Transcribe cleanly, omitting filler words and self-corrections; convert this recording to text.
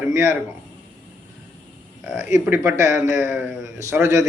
அருமையாக இருக்கும். இப்படிப்பட்ட அந்த சரோஜா.